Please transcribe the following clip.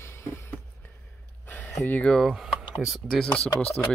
Here you go. This is supposed to be.